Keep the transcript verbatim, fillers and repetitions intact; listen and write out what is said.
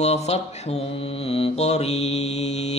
وفتح قريب.